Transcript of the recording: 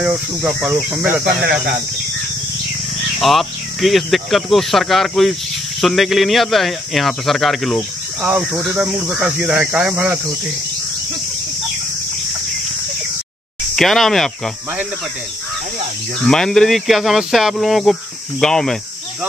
और सूखा पड़ो मिलता है। 15 साल से। आपकी इस दिक्कत को सरकार कोई सुनने के लिए नहीं आता है यहाँ पे सरकार के लोग? आओ थोड़े तो मूड बता रहा है, कायम भरा होते। क्या नाम है आपका? महेंद्र पटेल। महेंद्र जी, क्या समस्या है आप लोगों को गांव में?